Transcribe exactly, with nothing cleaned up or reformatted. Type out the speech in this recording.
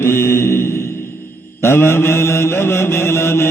သဗ္ဗမင်္ဂလံသဗ္ဗမင်္ဂလာနိ။